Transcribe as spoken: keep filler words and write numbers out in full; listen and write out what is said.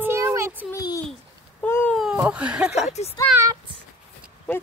Here with me. Oh. It's going to start. Wait.